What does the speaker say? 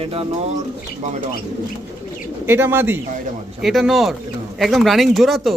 এটা নর, বামেটা মাদি। এটা মাদি? হ্যাঁ, এটা মাদি। এটা নর। একদম রানিং জোড়া তো?